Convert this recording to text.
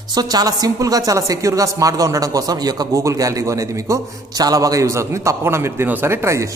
So చాలా simple గా, చాలా సెక్యూర్ గా, స్మార్ట్ గా ఉండడం కోసం ఈ యొక్క Google gallery go అనేది మీకు చాలా బాగా యూజ్ అవుతుంది. తప్పకుండా మీరు దీని ఒకసారి ట్రై చేసి.